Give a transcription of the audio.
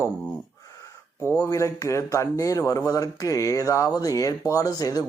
கோவிலுக்கு தண்ணீர் வருவதற்கு ஏதாவது ஏற்பாடு செய்து.